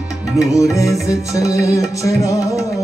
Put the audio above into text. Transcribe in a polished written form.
نور ز چل چراغ.